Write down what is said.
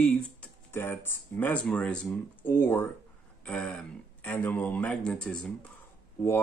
Believed that mesmerism or animal magnetism